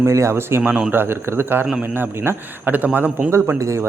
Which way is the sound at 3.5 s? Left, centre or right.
Right.